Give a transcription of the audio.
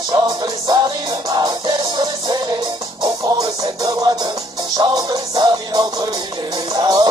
Chante les sardines, ma caisse serrée, au fond de cette boîte, chante les sardines entre l'île et les.